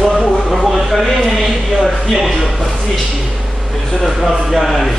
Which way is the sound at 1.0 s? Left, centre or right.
Centre.